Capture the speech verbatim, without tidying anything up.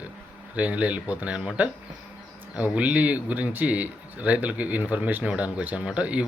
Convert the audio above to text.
రేంజ్లో వెళ్ళిపోతున్నాయి అనమాట. ఉల్లి గురించి రైతులకి ఇన్ఫర్మేషన్ ఇవ్వడానికి వచ్చానమాట. ఈ.